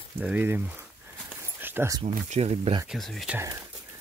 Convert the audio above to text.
Da vidimo šta smo naučili brake zavičaja.